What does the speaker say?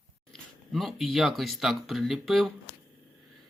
Ну і якось так приліпив.